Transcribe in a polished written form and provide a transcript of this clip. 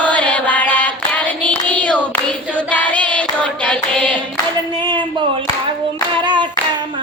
વાળા, ક્યારની ઊભી છું તારે ઓટલે. બોલને બોલાવું મારા.